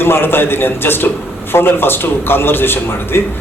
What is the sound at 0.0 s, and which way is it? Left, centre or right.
Speech, left.